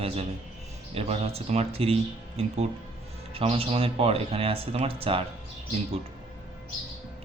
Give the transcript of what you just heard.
হয়ে যাবে। এরপর হচ্ছে তোমার 3 ইনপুট, সমান সমানের পর এখানে আছে তোমার 4 ইনপুট।